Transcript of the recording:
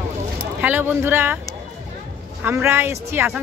Hello বন্ধুরা, আমরা এসছি আসাম।